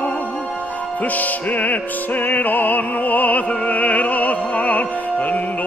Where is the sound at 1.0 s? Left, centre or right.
Left.